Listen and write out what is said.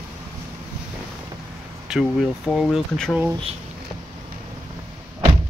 Two-wheel, four-wheel controls.